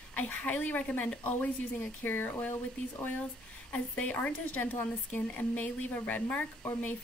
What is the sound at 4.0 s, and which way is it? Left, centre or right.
Speech, left.